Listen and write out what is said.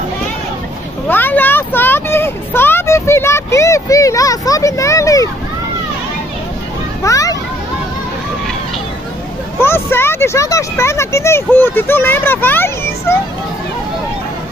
Vai lá, sobe! Sobe, filha, aqui, filha! Sobe nele! Vai! Consegue, joga as pernas aqui nem Ruth, tu lembra? Vai, isso!